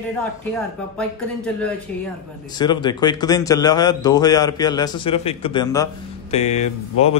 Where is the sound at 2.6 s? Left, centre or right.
Centre.